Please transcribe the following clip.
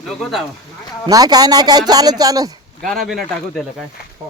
नको थांब. नाही काय, नाही काय, चालत चालत. गाणं बिना टाकू त्याला काय.